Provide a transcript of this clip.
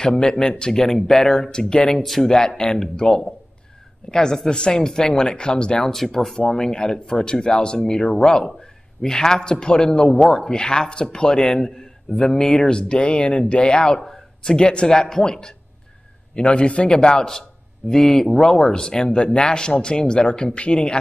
Commitment to getting better, to getting to that end goal. Guys, that's the same thing when it comes down to performing for a 2,000 meter row. We have to put in the work. We have to put in the meters day in and day out to get to that point. You know, if you think about the rowers and the national teams that are competing at